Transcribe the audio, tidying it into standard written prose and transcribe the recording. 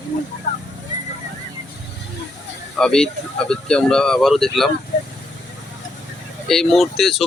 আবিদকে আমরা আবারও দেখলাম এই মুহূর্তে।